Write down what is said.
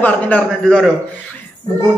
പറഞ്ഞിട്ടുണ്ടായിരുന്നു എന്താ പറയുക?